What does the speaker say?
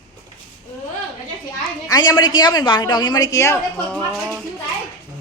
เออ แล้วจะสิอาย อ่ะ ยังไม่ได้เกี่ยวแม่นบ่ ดอกยังไม่ได้เกี่ยว ได้คนมัดไว้ซื้อได้